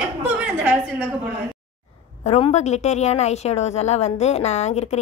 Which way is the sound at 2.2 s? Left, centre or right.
Left.